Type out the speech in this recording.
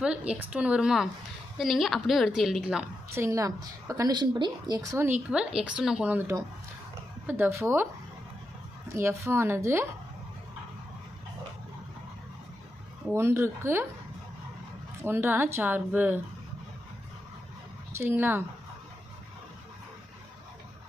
X டூன்னு வருமா? இதை நீங்கள் அப்படியே எடுத்து எழுதிக்கலாம், சரிங்களா? இப்போ கண்டிஷன் படி x one equal x two நம்ம கொண்டு வந்துட்டோம். இப்போ தேர்ஃபோர் எஃப் ஆனது ஒன்றுக்கு ஒன்றான சார்பு, சரிங்களா?